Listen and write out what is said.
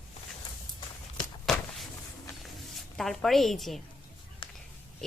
তারপরে এই যে।